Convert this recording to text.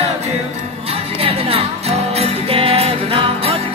You. All together now, all together now, all.